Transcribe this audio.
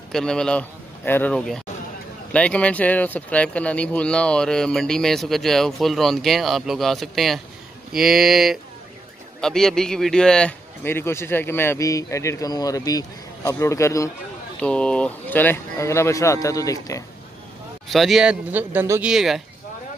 करने वाला एरर हो गया। Like, comment, share और सब्सक्राइब करना नहीं भूलना। और मंडी में इस वक्त जो है वो फुल रौनकें हैं, आप लोग आ सकते हैं। ये अभी अभी की वीडियो है, मेरी कोशिश है कि मैं अभी एडिट करूं और अभी अपलोड कर दूं। तो चलें, अगला बछड़ा आता है तो देखते हैं। सर जी, दंदों की ये गाय?